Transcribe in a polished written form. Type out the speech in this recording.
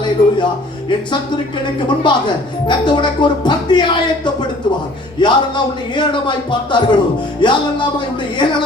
ஹல்லேலூயா. என் சத்துருக்களுக்கு முன்பாக கர்த்தர் உனக்கு ஒரு பந்தியை ஆயத்தப்படுத்துவார். யாரெல்லாம் உன்னை ஏளனமாய் பார்த்தார்களோ, யாரெல்லாம் உன்னை ஏளனம்.